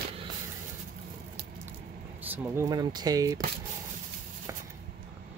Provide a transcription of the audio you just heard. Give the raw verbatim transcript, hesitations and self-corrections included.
Some aluminum tape.